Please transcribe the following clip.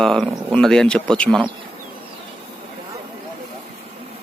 ఉన్నది అని చెప్పొచ్చు మనం.